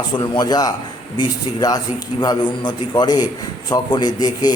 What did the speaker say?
আসল মজা। বৃশ্চিক রাশি কীভাবে উন্নতি করে সকলে দেখে।